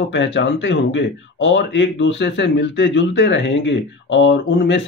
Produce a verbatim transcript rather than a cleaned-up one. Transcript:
पहचानते होंगे और एक दूसरे से मिलते जुलते रहेंगे और उनमें से।